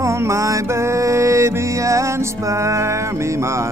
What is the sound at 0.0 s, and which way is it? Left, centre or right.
Music, right.